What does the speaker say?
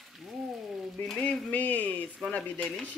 Ooh, believe me, it's gonna be delicious.